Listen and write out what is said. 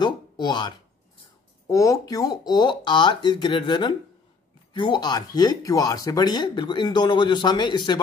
दो OR, OQOR is greater than QR, ये QR से बड़ी है बिल्कुल, इन दोनों को जो सम है इससे।